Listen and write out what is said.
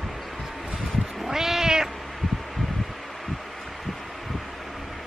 (no speech)